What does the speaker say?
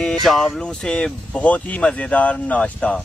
चावलों से बहुत ही मज़ेदार नाश्ता।